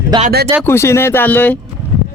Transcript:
दादाच्या खुशीने चाललोय.